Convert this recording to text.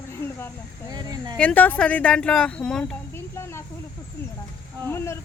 రెండు బార్లు వస్తాయి. ఎంత వస్తుంది దాంట్లో అమౌంట్? దీంట్లో నాకు కూలి పుట్టింది మేడం, 300.